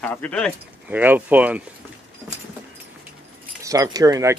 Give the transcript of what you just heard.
Have a good day. Have fun. Stop carrying that.